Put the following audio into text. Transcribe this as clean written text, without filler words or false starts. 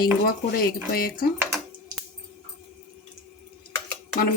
ఇంగువ కూడా ఎగిపోయాక మనం